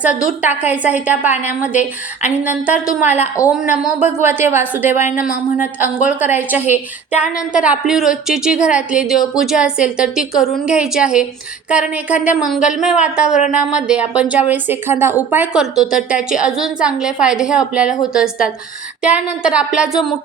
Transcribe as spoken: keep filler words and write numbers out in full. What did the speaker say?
दूध टाकायचं आहे त्या पाण्यामध्ये आणि नंतर तुम्हाला ओम नमो भगवते वासुदेवाय नमः म्हणत अंघोळ करायची आहे. त्यानंतर आपली रोजची जी घरातली देवपूजा असेल तर ती करून घ्यायची आहे, कारण एखाद्या मंगलमय वातावरणामध्ये आपण ज्यावेळेस एखादा उपाय करतो तर त्याचे अजून चांगले फायदे हे आपल्याला होत असतात. त्यानंतर आपला जो मुख्य